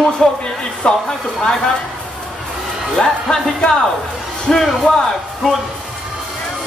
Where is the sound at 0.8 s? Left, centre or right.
Left.